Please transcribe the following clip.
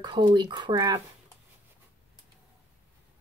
Holy crap.